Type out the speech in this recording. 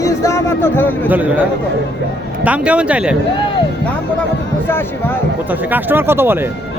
দাম কেমন চাইলেন? দাম মোটামুটি 85 ভাই। 85। কাস্টমার কত বলে?